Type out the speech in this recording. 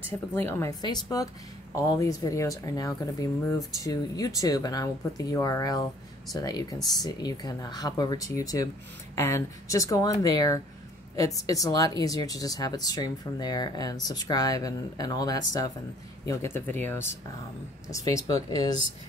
Typically on my Facebook. All these videos are now going to be moved to YouTube, and I will put the URL so that you can see, you can hop over to YouTube and just go on there. It's a lot easier to just have it streamed from there and subscribe and all that stuff, and you'll get the videos. Because Facebook is